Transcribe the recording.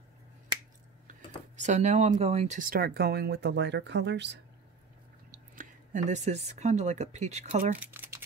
So now I'm going to start going with the lighter colors. And this is kind of like a peach color.